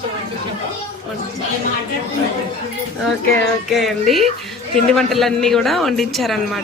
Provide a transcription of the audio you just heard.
Okay okay అండి, పిండి వంటలన్నీ కూడా వండించారనమాట.